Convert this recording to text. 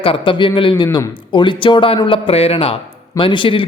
കർത്തവ്യങ്ങളിൽ നിന്നും ഒളിച്ചോടാനുള്ള പ്രേരണ മനുഷ്യരിൽ.